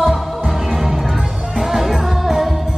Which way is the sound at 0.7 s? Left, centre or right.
Centre.